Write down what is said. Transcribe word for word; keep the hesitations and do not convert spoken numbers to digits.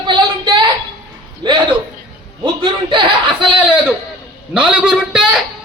పిల్లలుంటే లేదు, ముగ్గురుంటే అసలే లేదు, నలుగురుంటే.